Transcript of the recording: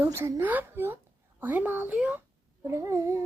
Oğlum sen ne yapıyorsun? Ayım ağlıyor. Böyle.